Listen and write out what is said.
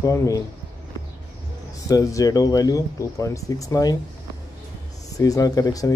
Mean. So ZO value 2.69, seasonal correction.